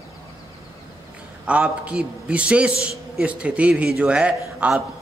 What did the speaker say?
आपकी विशेष स्थिति भी जो है आप।